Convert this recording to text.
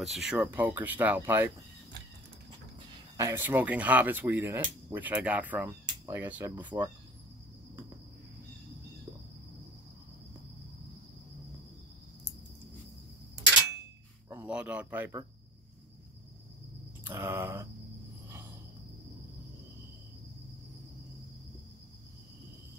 It's a short poker style pipe. I am smoking Hobbit's weed in it, which I got from, like I said before, from Law Dog Piper.